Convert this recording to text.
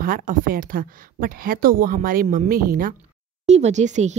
बाहर अफेयर था, बट है तो वो हमारी मम्मी ही ना। की वजह से ही।